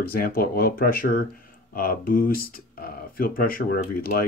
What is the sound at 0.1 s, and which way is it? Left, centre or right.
Speech, left.